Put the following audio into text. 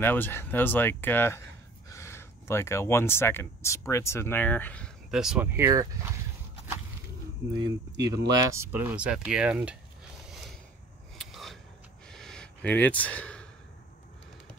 That was like a 1 second spritz in there. This one here, even less, but it was at the end. And it's